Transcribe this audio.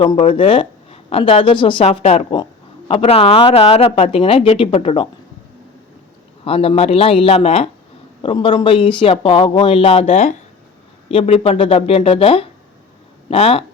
பொழுது அந்த அதிரசம் சாஃப்டாக இருக்கும். அப்புறம் ஆற ஆற பார்த்திங்கன்னா கெட்டிப்பட்டுடும். அந்த மாதிரிலாம் இல்லாமல் ரொம்ப ரொம்ப ஈஸியாக பாகும் இல்லாத எப்படி பண்ணுறது அப்படின்றத நான்.